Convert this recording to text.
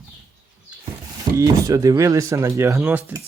І все дивилися на діагностиці.